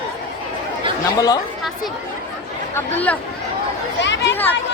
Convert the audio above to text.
নাম বলো। হাসিব। আব্দুল্লাহ। জিহাদ।